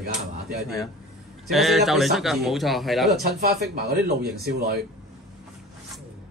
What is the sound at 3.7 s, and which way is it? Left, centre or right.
A man's voice, right.